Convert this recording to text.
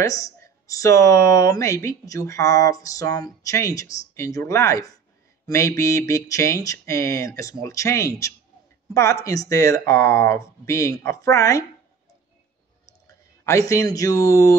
So maybe you have some changes in your life, maybe big change and a small change. But instead of being afraid, I think you